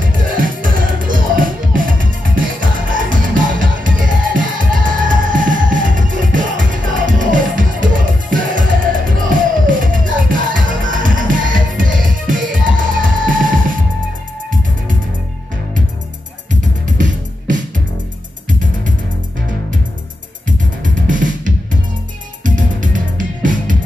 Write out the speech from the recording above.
Tenerlo.